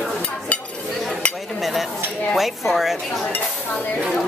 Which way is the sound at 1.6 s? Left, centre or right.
Centre.